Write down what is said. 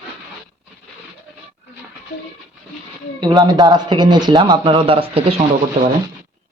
এগুলো আমি দারাজ থেকে নিয়েছিলাম, আপনারাও দারাজ থেকে সংগ্রহ করতে পারেন।